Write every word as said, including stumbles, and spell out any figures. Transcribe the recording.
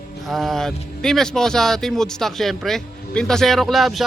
Ah, Team Esposa, Team Woodstock syempre. Pintasero Club,